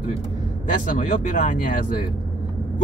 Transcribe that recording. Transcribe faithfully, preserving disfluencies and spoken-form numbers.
Teszem a jobb irányjelzőt.